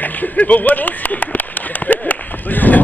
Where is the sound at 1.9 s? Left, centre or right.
Left.